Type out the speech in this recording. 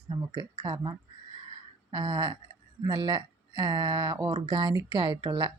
നമുക്ക്. കാരണം നല്ല ഓർഗാനിക്കായിട്ടുള്ള.